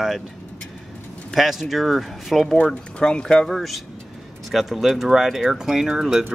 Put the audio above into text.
Passenger floorboard chrome covers. It's got the Live to Ride air cleaner, Live to